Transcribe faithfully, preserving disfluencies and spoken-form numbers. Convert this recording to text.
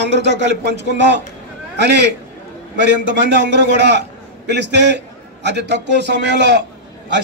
అందరితో కలిపి పంచుకుందాం అని మరి ఇంతమంది అందరూ కూడా పిలిస్తే అతి తక్కువ సమయంలో.